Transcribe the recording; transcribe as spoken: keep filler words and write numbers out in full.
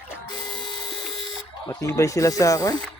Matibay sila sa kwan.